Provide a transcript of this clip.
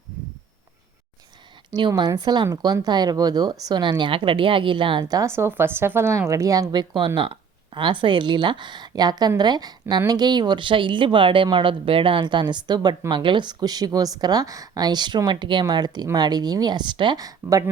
ನೀವು ಮನಸ್ಸಲ್ಲಿ ಅನ್ಕೊತಾ ಇರ್ಬೋದು, ಸೊ ನಾನು ಯಾಕೆ ರೆಡಿ ಆಗಿಲ್ಲ ಅಂತ. So first of all ನಾನು ರೆಡಿ ಆಗಬೇಕು ಅನ್ನೋ ಆಸೆ ಇರಲಿಲ್ಲ. ಯಾಕಂದರೆ ನನಗೆ ಈ ವರ್ಷ ಇಲ್ಲಿ ಬರ್ಡೇ ಮಾಡೋದು ಬೇಡ ಅಂತ ಅನ್ನಿಸ್ತು. ಬಟ್ ಮಗಳ ಖುಷಿಗೋಸ್ಕರ ಇಷ್ಟರ ಮಟ್ಟಿಗೆ ಮಾಡಿದ್ದೀವಿ ಅಷ್ಟೇ. ಬಟ್.